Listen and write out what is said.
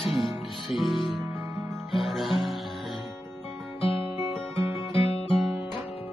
Seem to see eye to eye.